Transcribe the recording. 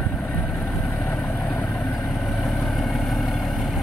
(no speech)